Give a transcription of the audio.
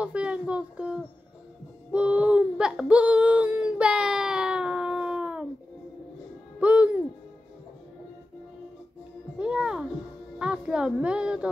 Boom, boom, bam. Boom. Yeah. Asla.